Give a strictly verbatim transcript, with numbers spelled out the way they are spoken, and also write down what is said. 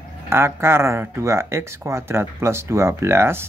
Akar dua X kuadrat plus dua belas.